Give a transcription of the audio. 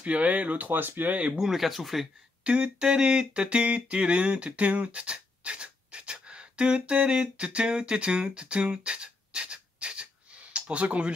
Aspiré, le 3 aspiré, et boum, le 4 soufflé. Pour ceux qui ont vu le